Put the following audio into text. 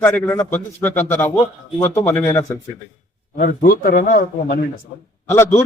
ಅಧಿಕಾರಿಗಳನ್ನ ಬಂಧಿಸಬೇಕಂತ ನಾವು ಇವತ್ತು ಮನವಿಯನ್ನ ಸಲ್ಲಿಸಿದ್ದೀವಿ. ಅಂದ್ರೆ ದೂರ್ ತರನ ಅಥವಾ ಮನವಿನ ಸರ್? ಅಲ್ಲ, ದೂರ.